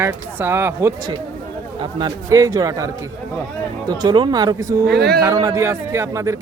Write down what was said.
চা হচ্ছে আপনার এই জোড়াটা আর কি। তো চলুন আরো কিছু ধারণা দিয়ে আজকে আপনাদের।